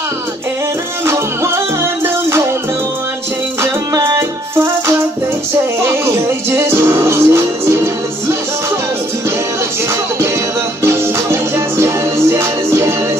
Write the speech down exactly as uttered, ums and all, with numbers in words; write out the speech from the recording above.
And I'm the one, don't let no one change your mind. Fuck what they say. They just jealous, jealous, jealous. Let's go. Together, together, together. They just jealous, jealous, jealous.